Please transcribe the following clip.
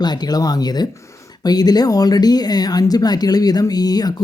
പ്ലാറ്റികളെ വാങ്ങിയത്. അപ്പോൾ ഇതിൽ ഓൾറെഡി 5 പ്ലാറ്റുകൾ വീതം ഈ